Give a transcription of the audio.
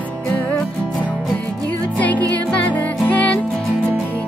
Girl. So when you take him by the hand to